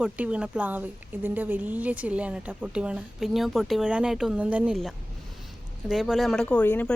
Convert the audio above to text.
പൊട്ടി വീണ പ്ലാവ്, ഇതിന്റെ വലിയ ചില്ലയാണ് കേട്ടോ പൊട്ടി വീണ. അപ്പം ഇനി പൊട്ടി വീഴാനായിട്ടൊന്നും തന്നെ ഇല്ല. അതേപോലെ നമ്മുടെ കോഴീനെ.